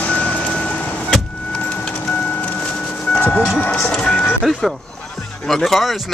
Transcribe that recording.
So how do you feel? My car is